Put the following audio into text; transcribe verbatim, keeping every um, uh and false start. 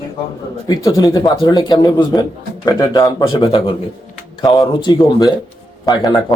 পিত্তথলিতে পাথর হলে কেমনে বুঝবেন? পেটের ডান পাশে ব্যথা করবে, খাওয়ার রুচি কমবে, পায়খানা।